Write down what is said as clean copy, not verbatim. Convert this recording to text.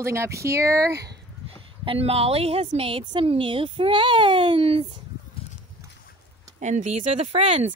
Building up here, and Molly has made some new friends. And these are the friends.